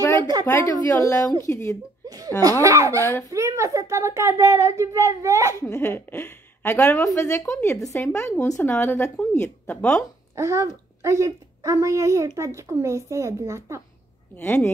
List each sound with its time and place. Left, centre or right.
0.2 s a woman's voice: right
0.5 s a woman's voice: left
2.0 s laughter: right
2.6 s speech: right
3.0 s a woman's voice: left
3.3 s speech: right
5.6 s a woman's voice: left
10.3 s a woman's voice: right
14.3 s a woman's voice: left